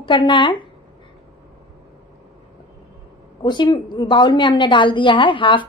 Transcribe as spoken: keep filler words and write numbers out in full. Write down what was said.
करना है। उसी बाउल में हमने डाल दिया है हाफ।